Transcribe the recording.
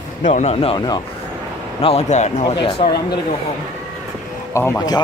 No, no, no, no. Not like that, not like that. Okay, sorry, I'm going to go home. Oh my God.